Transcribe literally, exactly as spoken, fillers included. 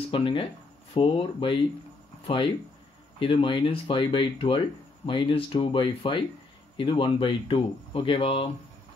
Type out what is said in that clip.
பண்ணுங்க four by five இது minus five by twelve minus two by five இது one by two ஓகேவா?